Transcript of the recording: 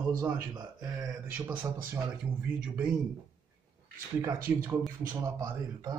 Rosângela, deixa eu passar para a senhora aqui um vídeo bem explicativo de como que funciona o aparelho, tá?